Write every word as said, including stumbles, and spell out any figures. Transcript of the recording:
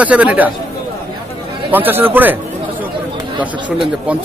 চাইবেন এটা পঞ্চাশের উপরে। দর্শক শুনলেন যে পঞ্চাশ।